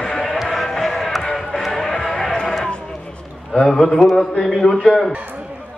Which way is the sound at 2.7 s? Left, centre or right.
Centre.